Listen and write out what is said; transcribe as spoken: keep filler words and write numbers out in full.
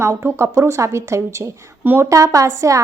માવઠું કપરું સાબિત થયું છે. મોટા પાસે.